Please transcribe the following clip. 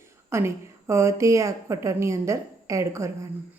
અને તે આ કટરની અંદર એડ કરવાનું.